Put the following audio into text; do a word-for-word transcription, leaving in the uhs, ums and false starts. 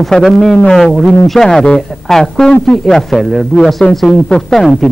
Fare a meno rinunciare a Conti e a Feller, due assenze importanti.